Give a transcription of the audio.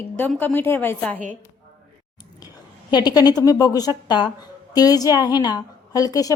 एकदम कमी ठेवायचा आहे. या ठिकाणी तुम्ही बघू शकता, तीळ जे आहे ना हलकेसे.